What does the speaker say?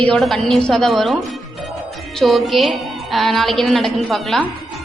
இதோட கண்டினியூஸாக தான் வரும். ஸோ ஓகே, நாளைக்கு என்ன நடக்குன்னு பார்க்கலாம்.